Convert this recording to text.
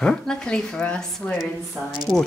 Huh? Luckily for us, we're inside.